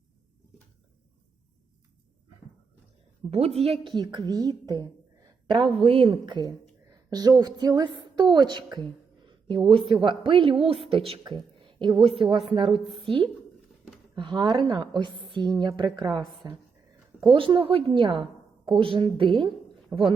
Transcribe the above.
Будь-які квіти, травинки, жовті листочки, і ось у вас пелюсточки, і ось у вас на руці гарна осіння прикраса. Кожного дня, кожен день вона.